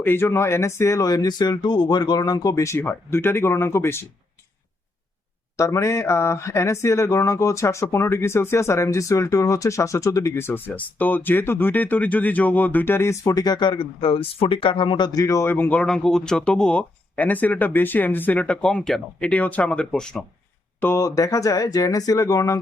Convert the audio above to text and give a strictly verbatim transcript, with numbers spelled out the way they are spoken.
এই জন্য এনএসিএল ও MgCl two উভয়ের গলনাঙ্ক বেশি হয়, দুইটারই গলনাঙ্ক বেশি। তার মানে এনএসিএল এর গলনাঙ্ক হচ্ছে আটশো পনেরো ডিগ্রি সেলসিয়াস আর এমজিসিএল টু হচ্ছে সাতশো চোদ্দ ডিগ্রি সেলসিয়াস। তো যেহেতু দুইটাই তড়িৎযোজী যৌগ, দুইটারই স্ফটিকাকার, স্ফটিক কাঠামোটা দৃঢ় এবং গলনাঙ্ক উচ্চ, তবুও এনএসিএল এটা বেশি, এমজিসিএল এটা কম কেন? এটাই হচ্ছে আমাদের প্রশ্ন। তো দেখা যায় যে এনএসিএল এর গলনাঙ্ক।